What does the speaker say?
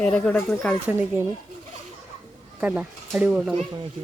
ഇവരൊക്കെ ഇവിടെ നിന്ന് കളിച്ചോണ്ടിരിക്കുകയാണ്. കണ്ട അടിപൊളി.